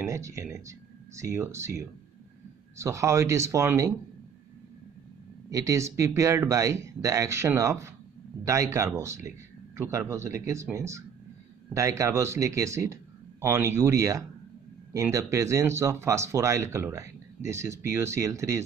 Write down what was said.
NH, NH, CO, CO. So how it is forming? It is prepared by the action of dicarboxylic. Two carboxylic acid means dicarboxylic acid on urea in the presence of phosphoryl chloride. This is POCl3 is